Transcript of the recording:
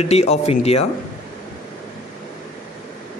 Of India.